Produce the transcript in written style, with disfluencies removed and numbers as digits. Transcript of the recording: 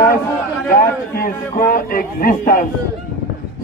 That is coexistence.